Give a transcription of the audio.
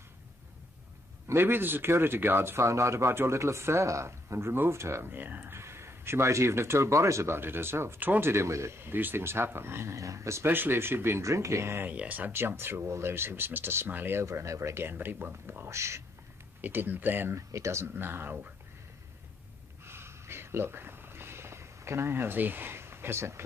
Maybe the security guards found out about your little affair and removed her. Yeah. She might even have told Boris about it herself, taunted him with it. These things happen. I know. Especially if she'd been drinking. Yeah, yes, I've jumped through all those hoops, Mr. Smiley, over and over again, but it won't wash. It didn't then, it doesn't now. Look, can I have the cassette